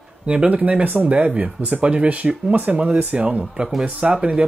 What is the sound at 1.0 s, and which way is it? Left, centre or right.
Speech, right.